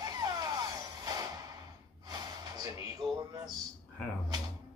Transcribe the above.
Is an eagle in this? I don't know.